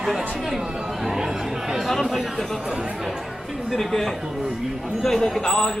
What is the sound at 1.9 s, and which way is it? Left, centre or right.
Speech, centre.